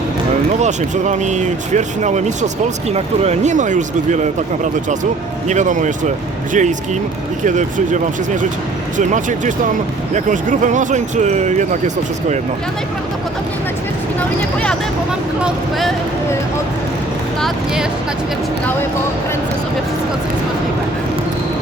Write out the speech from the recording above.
No właśnie, przed Wami ćwierćfinały Mistrzostw Polski, na które nie ma już zbyt wiele tak naprawdę czasu. Nie wiadomo jeszcze gdzie i z kim i kiedy przyjdzie Wam się zmierzyć. Czy macie gdzieś tam jakąś grupę marzeń, czy jednak jest to wszystko jedno? Ja najprawdopodobniej na ćwierćfinały nie pojadę, bo mam klątwę od lat nie jeżdżę na ćwierćfinały, bo kręcę sobie wszystko, co jest możliwe.